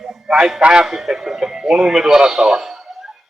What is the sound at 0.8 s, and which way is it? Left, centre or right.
Speech, centre.